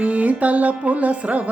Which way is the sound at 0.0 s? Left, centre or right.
Right.